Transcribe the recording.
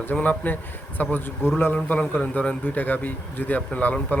যেমন আপনি সাপোজ গরু লালন পালন করেন, ধরেন দুইটা গাভী যদি আপনি লালন পালন।